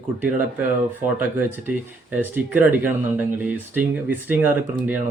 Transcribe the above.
കുട്ടികളുടെ ഫോട്ടോ ഒക്കെ വെച്ചിട്ട് സ്റ്റിക്കർ അടിക്കണമെന്നുണ്ടെങ്കിൽ, visiting card print.